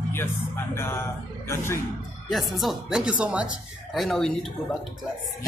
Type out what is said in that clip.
Yes, and you are trained. Yes, and so thank you so much. Right now we need to go back to class.